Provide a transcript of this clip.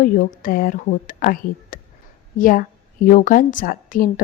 योग तयार होत आहेत. या योगांचा तीन.